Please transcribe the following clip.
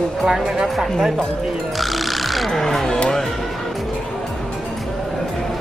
ครั้งนะครับ ตักได้สองทีนะครับ โอ้ย